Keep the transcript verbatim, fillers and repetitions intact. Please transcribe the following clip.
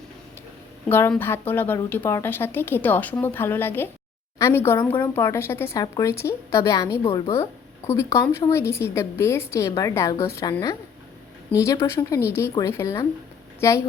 গরম ভাত, পোলাও বা রুটি পরোটার সাথে খেতে অসম্ভব ভালো লাগে। আমি গরম গরম পরোটার সাথে সার্ভ করেছি। তবে আমি বলবো, খুবই কম সময় this is the best ever ডাল গোস্ত রান্না। নিজের প্রশংসা নিজেই করে ফেললাম। যাই হোক।